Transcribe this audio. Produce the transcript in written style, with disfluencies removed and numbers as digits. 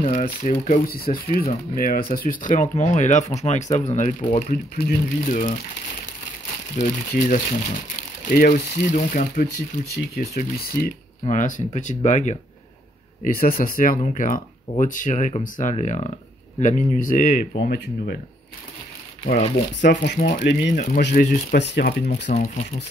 C'est au cas où si ça s'use, mais ça s'use très lentement. Et là, franchement, avec ça, vous en avez pour plus d'une vie d'utilisation. Et il y a aussi donc un petit outil qui est celui-ci. Voilà, c'est une petite bague. Et ça, ça sert donc à retirer comme ça la mine usée et pour en mettre une nouvelle. Voilà, bon, ça franchement, les mines, moi je les use pas si rapidement que ça, hein. Franchement,